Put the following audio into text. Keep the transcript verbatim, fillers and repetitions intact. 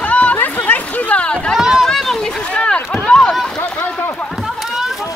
Bist du rechts rüber! Da ist die Strömung nicht so stark! Und los! Weiter!